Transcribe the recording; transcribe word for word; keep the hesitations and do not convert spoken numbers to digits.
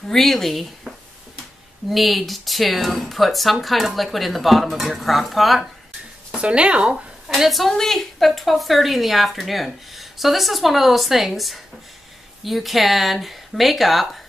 Really need to put some kind of liquid in the bottom of your crock pot. So now, and it's only about twelve thirty in the afternoon. So this is one of those things you can make up.